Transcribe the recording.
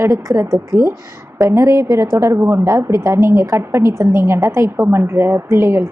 எடுக்கிறதுக்கு இப்போ நிறைய பேரை தொடர்பு கொண்டா இப்படி தான் நீங்கள் கட் பண்ணி தந்தீங்கன்னா தைப்போம்ன்ற பிள்ளைகள்.